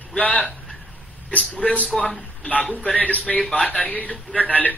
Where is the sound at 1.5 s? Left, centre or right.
Left.